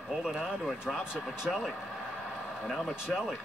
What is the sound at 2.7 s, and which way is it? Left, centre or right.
Speech, centre.